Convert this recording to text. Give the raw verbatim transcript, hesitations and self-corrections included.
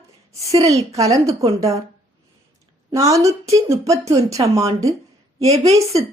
Cyril கலந்து கொண்டார். நானூற்றி முப்பத்தி ஒன்றாம் ஆண்டு எபேசு.